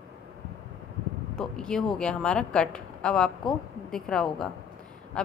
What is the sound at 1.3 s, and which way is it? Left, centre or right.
A woman's voice, centre.